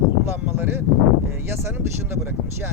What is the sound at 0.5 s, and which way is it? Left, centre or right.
Speech, right.